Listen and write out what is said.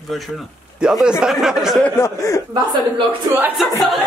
War schöner. Die andere Seite war schöner. Was eine Vlog-Tour, also sorry.